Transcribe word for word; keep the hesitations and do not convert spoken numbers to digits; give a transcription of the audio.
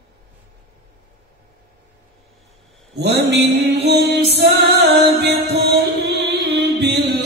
ومنهم سابق.